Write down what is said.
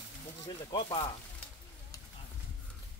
Un fusil de copa.